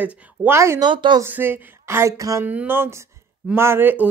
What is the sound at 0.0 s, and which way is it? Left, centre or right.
Speech, centre.